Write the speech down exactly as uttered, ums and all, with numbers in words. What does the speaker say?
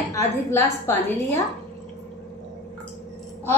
आधे गिलास पानी लिया।